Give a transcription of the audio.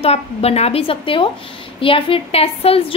तो आप बना भी सकते हो, या फिर टेसल्स।